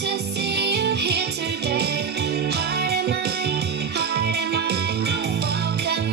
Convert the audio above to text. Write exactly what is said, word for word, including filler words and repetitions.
To see you here today. Heart and mind, heart and mind. Welcome.